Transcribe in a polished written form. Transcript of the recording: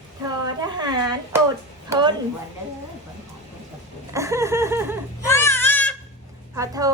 ทอทหารอดทน วันเด้อคนหอมคนกับ พอโท